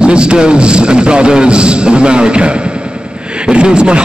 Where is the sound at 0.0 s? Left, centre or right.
Right.